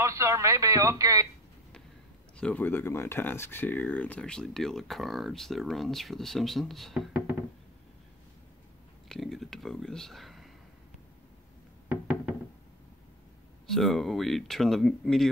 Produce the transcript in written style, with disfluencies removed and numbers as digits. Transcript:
Sir, maybe, okay. So if we look at my tasks here, it's actually deal the cards that runs for The Simpsons. Can't get it to focus. So we turn the media